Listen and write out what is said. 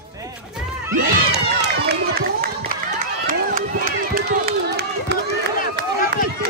Yes. Tama po. 173.